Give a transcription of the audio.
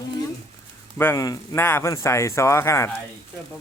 เบิ่งหน้าเพิ่นใส่ซอขนาด